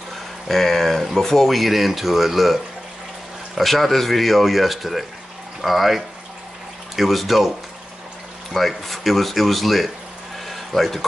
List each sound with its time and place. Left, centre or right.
0.5 s speech: centre
8.5 s speech: centre
10.4 s a sound: centre